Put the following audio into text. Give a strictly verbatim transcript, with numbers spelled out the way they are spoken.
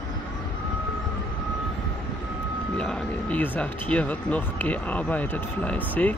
Lage. Wie gesagt, hier wird noch gearbeitet fleißig.